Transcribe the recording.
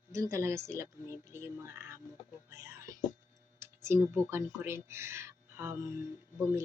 Doon talaga sila bumibili yung mga amo ko. Kaya sinubukan ko rin bumili.